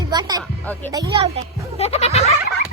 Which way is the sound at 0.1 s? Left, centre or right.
Centre.